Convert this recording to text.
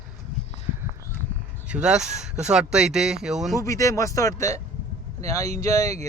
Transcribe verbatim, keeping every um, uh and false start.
शिवदास, कसं वाटतं इथे येऊन? खूप इथे मस्त वाटतंय आणि हा एन्जॉय.